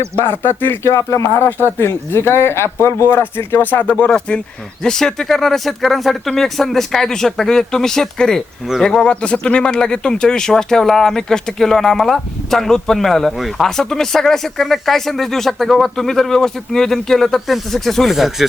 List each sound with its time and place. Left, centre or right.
0.3 s speech: left
0.9 s speech: left
1.4 s speech: left
4.8 s speech: centre